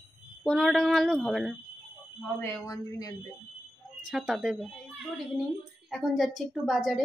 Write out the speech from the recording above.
15 টাকা মারলেও হবে না। হবে, 1 GB net দেবে। ছাতা দেবে। গুড ইভিনিং, এখন যাচ্ছি একটু বাজারে।